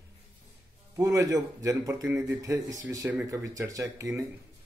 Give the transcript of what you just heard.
पूर्व जो जनप्रतिनिधि थे इस विषय में कभी चर्चा की नहीं।